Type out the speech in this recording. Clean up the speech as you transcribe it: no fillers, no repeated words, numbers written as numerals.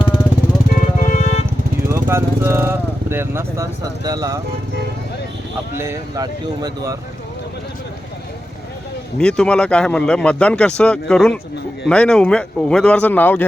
युवक पोरं. युवकांचं प्रेरणास्थान सध्याला आपले लाडके उमेदवार. मी तुम्हाला काय म्हणलं, मतदान कसं करून नाही ना, उमेदवाराचं नाव घ्या.